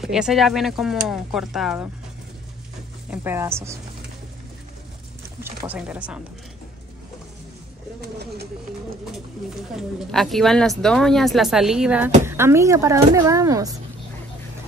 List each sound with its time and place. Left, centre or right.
0.0 s a woman's voice: centre
3.1 s speech: centre
5.7 s a woman's voice: centre
8.0 s bird: right
9.8 s a woman's voice: centre